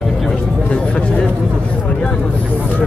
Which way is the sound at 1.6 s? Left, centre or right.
Centre.